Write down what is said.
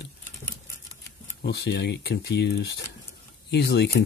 We'll see. I get confused. Easily confused.